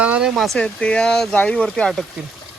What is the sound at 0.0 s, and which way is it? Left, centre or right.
Speech, centre.